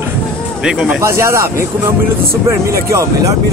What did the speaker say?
Vem comer. Rapaziada, vem comer o milho do Super Milho aqui, ó. Melhor milho.